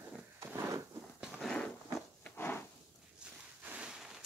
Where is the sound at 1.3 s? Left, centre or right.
Centre.